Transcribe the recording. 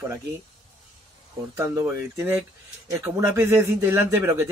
Por aquí, cortando, porque tiene, es como una especie de cinta aislante, pero que tiene.